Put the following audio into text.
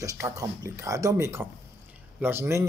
Está complicado, mijo. Los niños.